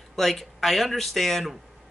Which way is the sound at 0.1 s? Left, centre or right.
Centre.